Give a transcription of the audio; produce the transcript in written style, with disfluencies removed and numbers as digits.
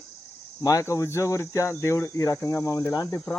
మా యొక్క ఉద్యోగరీత్యా దేవుడు ఈ రకంగా మమ్మల్ని ఇలాంటి.